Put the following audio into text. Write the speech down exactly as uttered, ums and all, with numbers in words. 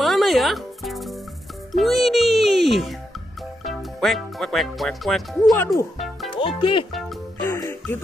Mana ya? Widih. Wek, wek, wek, wek, wek. Waduh. Oke. Kita